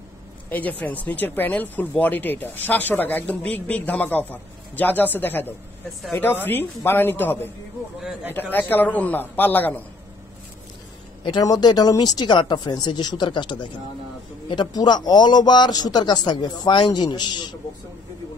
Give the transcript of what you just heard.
এই যে ফ্রেন্ডস, নিচের প্যানেল, ফুল বডিটা এটা 700 টাকা, একদম বিগ বিগ ধামাকা অফার। যা যা আছে দেখায় দাও। এটাও ফ্রি, বানায় নিতে হবে। এটা এক কালার ওড়না, পার লাগানো। এটার মধ্যে এটা হলো মিষ্টি কালারটা ফ্রেন্ডস। এই যে সুতার কাজটা দেখেন, এটা পুরা অল ওভার সুতার কাজ থাকবে, ফাইন জিনিস।